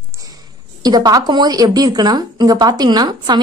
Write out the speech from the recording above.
இதை பார்க்கும்போது எப்படி இருக்குன்னா, இங்க பாத்தீங்கன்னா.